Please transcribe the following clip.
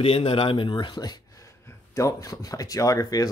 In that I'm in really don't, my geography is